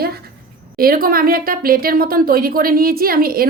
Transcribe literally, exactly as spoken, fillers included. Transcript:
এরকম আমি একটা প্লেটের মতন তৈরি করে নিয়েছি। আমি এর।